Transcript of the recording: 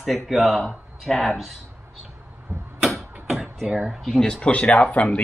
Tabs right there. You can just push it out from the